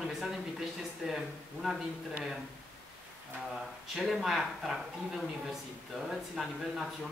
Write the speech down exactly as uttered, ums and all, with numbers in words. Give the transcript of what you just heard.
Universitatea din Pitești este una dintre uh, cele mai atractive universități la nivel național.